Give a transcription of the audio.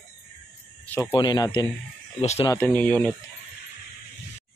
So kunin natin. Gusto natin yung unit.